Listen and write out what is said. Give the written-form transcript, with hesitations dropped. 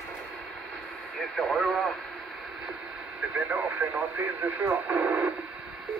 Hier ist der Holger. Ich sende auf der Nordseeinsel Föhr.